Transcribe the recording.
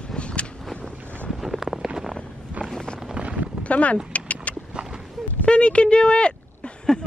Come on. Finny can do it.